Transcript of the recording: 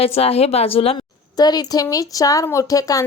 आहे बाजूला. तर इथे मी 4 मोठे कांदे.